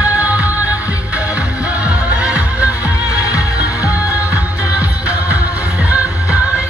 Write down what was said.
I don't wanna think anymore.